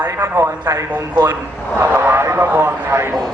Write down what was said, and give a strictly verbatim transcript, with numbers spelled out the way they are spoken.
พระพรชัยมงคล ถวายพระพรชัยมง